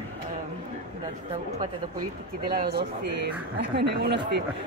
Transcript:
Da upate, da politiki delajo dosti neumnosti.